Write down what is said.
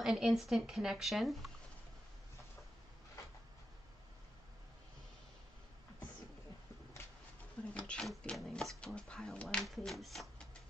An instant connection. Let's see. What are their true feelings for pile one, please?